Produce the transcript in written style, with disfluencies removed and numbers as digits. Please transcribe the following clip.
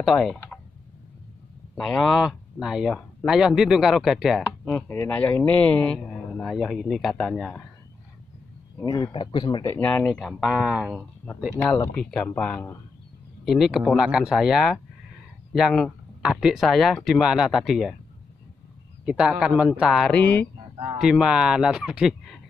Ketoke. Nayoh. Nayoh. Nayoh ndi ndung karo gada? Ini nayoh ini. Nayoh ini katanya. Ini lebih bagus metiknya nih, gampang. Metiknya lebih gampang. Ini keponakan saya, yang adik saya di mana tadi ya? Kita akan mencari di mana tadi.